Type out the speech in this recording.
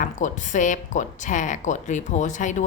มกด save กดแชร์ กด repost ให้ด้วย